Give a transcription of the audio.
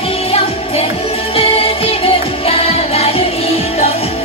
よ。全部自分が悪いと。